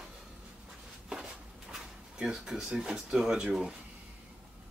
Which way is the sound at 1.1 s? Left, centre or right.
Centre.